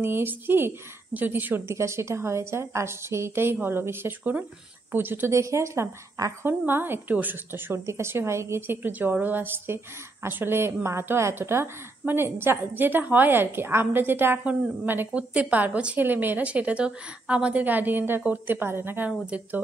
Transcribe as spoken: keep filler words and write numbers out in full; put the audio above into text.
নিয়ে এসেছি, যদি সর্দি কাশিটা হয়ে যায়। আর সেইটাই হলো, বিশ্বাস করুন। পুজো তো দেখে আসলাম, এখন মা একটু অসুস্থ, সর্দি কাশি হয়ে গিয়েছে, একটু জ্বরও আসছে। আসলে মা তো এতটা মানে যা যেটা হয় আর কি, আমরা যেটা এখন মানে করতে পারবো ছেলে মেয়েরা, সেটা তো আমাদের গার্ডিয়ানরা করতে পারে না, কারণ ওদের তো।